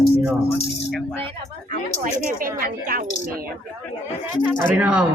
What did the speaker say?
พี่น้อง เอาสวยเนี่ยเป็นหยังเจ้าแม่ พี่น้อง